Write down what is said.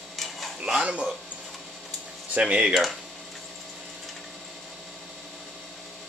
Line them up. Sammy Hagar.